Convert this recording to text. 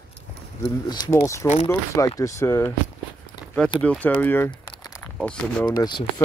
The small strong dogs like this Patterdale Terrier, also known as a